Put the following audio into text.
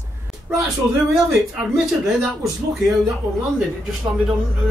Right, so there we have it. Admittedly, that was lucky how that one landed. It just landed on